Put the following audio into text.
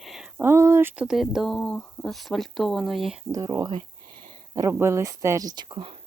Аж туди до асфальтованої дороги робили стежечку.